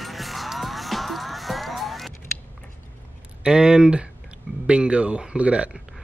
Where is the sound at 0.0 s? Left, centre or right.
Centre.